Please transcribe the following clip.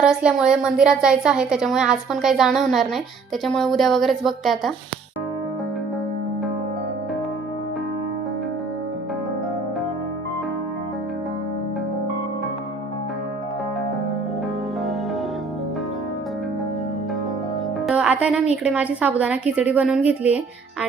असल्यामुळे मंदिरात जायचं आहे, त्याच्यामुळे आज पण काही जाणं होणार नाही, त्याच्यामुळे उद्या वगैरेच बघते आता. आता आहे ना मी इकडे माझी साबुदाणा खिचडी बनवून घेतली आहे.